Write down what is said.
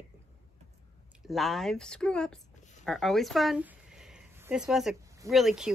Live screw-ups are always fun. This was a really cute